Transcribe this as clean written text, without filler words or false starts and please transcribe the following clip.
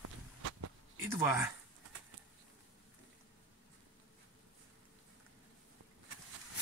И два.